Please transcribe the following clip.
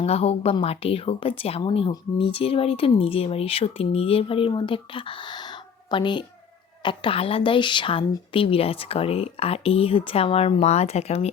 হোক বা মাটির হোক বা যেমনই হোক, নিজের বাড়ি তো নিজের বাড়ি। সত্যি নিজের বাড়ির মধ্যে একটা মানে একটা আলাদাই শান্তি বিরাজ করে। আর এই হচ্ছে আমার মা, যাকে আমি।